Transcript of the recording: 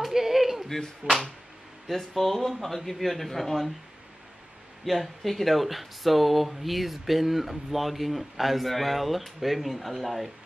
This full. This full? I'll give you a different one. Yeah, take it out. So he's been vlogging as well. What do you mean a lie?